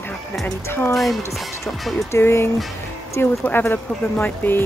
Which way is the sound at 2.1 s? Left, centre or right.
Left.